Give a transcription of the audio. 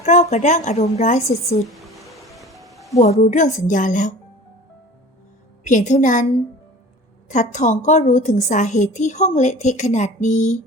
กร้าวกระด้างอารมณ์ร้ายสุดๆ บัวรู้เรื่องสัญญาแล้ว เพียงเท่านั้น ทัดทองก็รู้ถึงสาเหตุที่ห้องเละเทะขนาดนี้